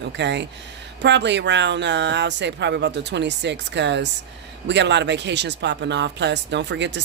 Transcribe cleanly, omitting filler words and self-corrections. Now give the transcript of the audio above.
Okay? Probably around, I'll say probably about the 26th, because we got a lot of vacations popping off. Plus, don't forget to